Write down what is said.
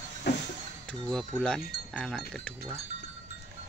2 bulan, anak kedua.